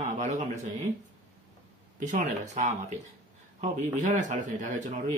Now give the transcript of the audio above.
ဘာလုပ်ရမလဲဆိုရင် bishop နဲ့ပဲစားရမှာဖြစ်တယ်။ဟုတ်ပြီ၊ bishop နဲ့စားလို့ဆိုရင်ဒါဆိုကျွန်တော်တို့